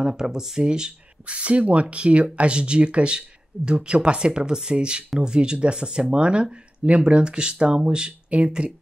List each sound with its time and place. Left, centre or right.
0.0 s speech: centre